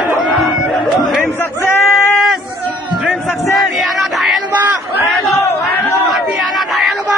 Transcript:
Dream success! Dream success! Karbi arat hai-etlo ma? Karbi arat hai-etlo ma?